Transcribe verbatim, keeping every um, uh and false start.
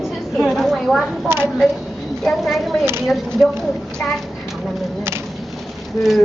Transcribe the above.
ชื่อเสียงบ้างไหมว่าพี่บอยเป็นยังไงทำไมอยู่ดีเราถึงยกมือกล้าถามแบบนั้นน่ะ คือ